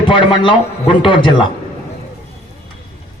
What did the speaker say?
మండలం, గుంటూరు జిల్లా.